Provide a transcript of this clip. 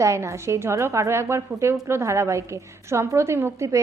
দেয় না। সেই ঝলক আরও একবার ফুটে উঠল ধারাবাহিকে। সম্প্রতি মুক্তি।